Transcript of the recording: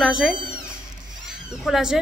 الكولاجين.